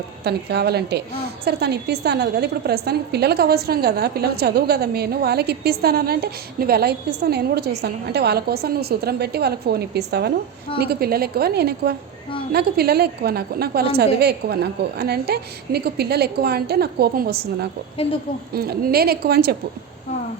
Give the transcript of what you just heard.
తనకి కావాలంటే. సరే తను ఇప్పిస్తా అన్నది కదా, ఇప్పుడు ప్రస్తుతానికి పిల్లలకి అవసరం కదా, పిల్లల చదువు కదా మెయిన్, వాళ్ళకి ఇప్పిస్తానని అంటే నువ్వు ఎలా ఇప్పిస్తావు నేను కూడా చూస్తాను అంటే వాళ్ళ కోసం నువ్వు సూత్రం పెట్టి వాళ్ళకి ఫోన్ ఇప్పిస్తావా నువ్వు? నీకు పిల్లలు ఎక్కువ నేను ఎక్కువ? నాకు పిల్లలే ఎక్కువ, నాకు వాళ్ళ చదువే ఎక్కువ నాకు అని అంటే, నీకు పిల్లలు ఎక్కువ అంటే నాకు కోపం వస్తుంది నాకు. ఎందుకు? నేను ఎక్కువ అని చెప్పు.